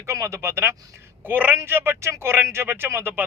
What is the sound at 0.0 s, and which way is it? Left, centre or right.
Speech, right.